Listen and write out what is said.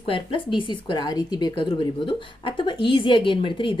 Square plus BC square ಆ ರೀತಿ ಬೇಕಾದರೂ ಬರಿಬೋದು. ಅಥವಾ ಈಸಿಯಾಗಿ ಏನು ಮಾಡ್ತೀರಿ?